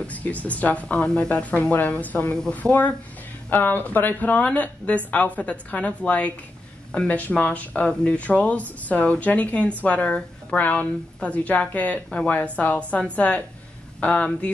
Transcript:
Excuse the stuff on my bed from what I was filming before. But I put on this outfit that's kind of like a mishmash of neutrals. So Jenni Kayne sweater, brown fuzzy jacket, my YSL sunset. These